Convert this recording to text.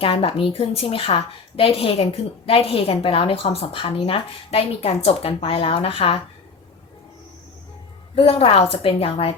การณ์แบบนี้ขึ้นใช่ไหมคะ ได้เทกันขึ้นได้เทกันไปแล้วในความสัมพันธ์นี้นะ ได้มีการจบกันไปแล้วนะคะ เรื่องราวจะเป็นอย่างไร